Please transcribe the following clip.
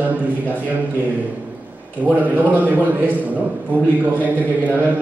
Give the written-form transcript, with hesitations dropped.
Amplificación que bueno, que luego nos devuelve esto, ¿no? Público, gente que viene a vernos.